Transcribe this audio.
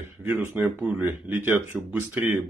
Вирусные пули летят все быстрее.